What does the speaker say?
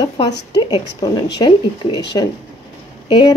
The first exponential equation. A.